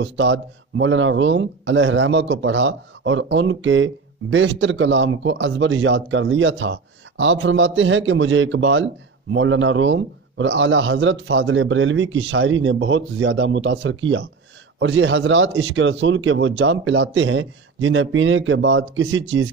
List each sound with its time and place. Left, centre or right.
0.0 s speech: right